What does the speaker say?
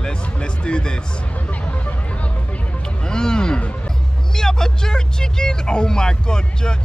Let's do this. Me have a jerk chicken. Oh my God, jerk.